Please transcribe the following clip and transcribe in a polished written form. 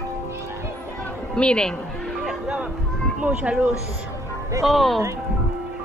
Miren, mucha luz. Oh.